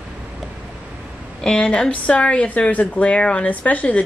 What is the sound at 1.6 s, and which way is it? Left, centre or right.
A woman's voice, centre.